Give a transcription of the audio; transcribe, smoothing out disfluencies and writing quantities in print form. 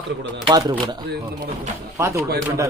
பாத்திரம் கூட. பாத்திரம் கூட டிஃப்ரெண்டாக.